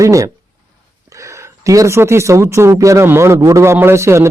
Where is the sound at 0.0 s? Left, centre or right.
Right.